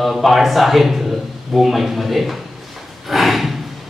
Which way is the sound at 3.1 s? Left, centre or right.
Centre.